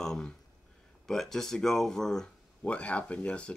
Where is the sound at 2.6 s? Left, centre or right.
Left.